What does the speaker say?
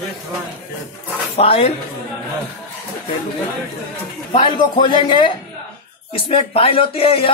File को खोलेंगे। इसमें एक फाइल होती है।